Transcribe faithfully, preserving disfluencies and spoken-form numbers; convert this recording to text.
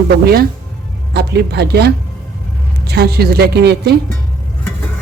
बघूया आपली भाज्या छान शिजल्या की नाही ते.